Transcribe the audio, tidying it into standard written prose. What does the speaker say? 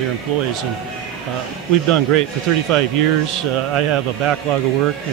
Employees, and we've done great for 35 years. I have a backlog of work.